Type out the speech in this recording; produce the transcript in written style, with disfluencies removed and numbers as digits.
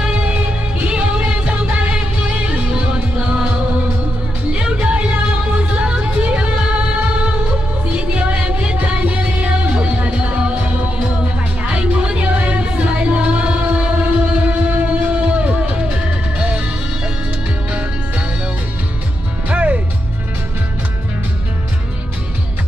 Khi ôm em trong tay anh thấy ngọt ngào, nếu đời là một giấc chiêm bao, xin yêu em thiết tha như yêu lần đầu. Anh muốn yêu em dài lâu. Em, anh muốn yêu em dài lâu. Hey!